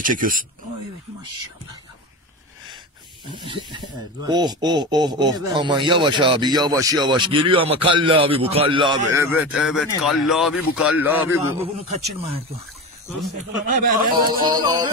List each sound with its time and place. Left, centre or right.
0.0 s speech: right
3.3 s speech: centre
13.8 s speech: centre